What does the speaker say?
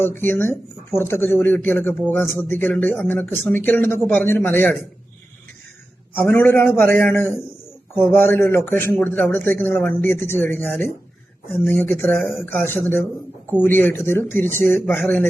Work ചെയ്യുന്ന, പുറത്തൊക്കെ ജോലി കിട്ടിയാലൊക്കെ പോകാൻ ശ്രദ്ധിക്കലുണ്ട്, അങ്ങനെയൊക്കെ ശ്രമിക്കലുണ്ടെന്നൊക്കെ പറഞ്ഞൊരു മലയാളി. അവനോടൊരാൾ പറയാണ്, ഖോബാറിൽ ഒരു ലൊക്കേഷൻ കൊടുത്തിട്ട് അവിടത്തേക്ക് നിങ്ങൾ വണ്ടി എത്തിച്ചു കഴിഞ്ഞാൽ നിങ്ങൾക്ക് ഇത്ര കാശ് അതിന്റെ കൂലിയായിട്ട് തരും, തിരിച്ച് ബഹ്റൈനിലേക്ക്.